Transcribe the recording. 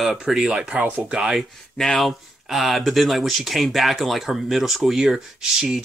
A pretty like powerful guy now. But then like when she came back in like her middle school year, she